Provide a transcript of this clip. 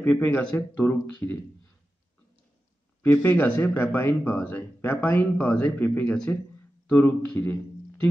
পেঁপে গাছের তরুক্ষীরে। পেঁপে গাছে প্যাপাইন পাওয়া যায়, প্যাপাইন পাওয়া যায় পেঁপে গাছের তরুক্ষীরে। ঠিক।